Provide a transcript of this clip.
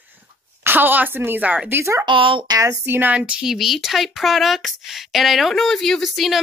How awesome these are. These are all as seen on TV type products, and I don't know if you've seen them.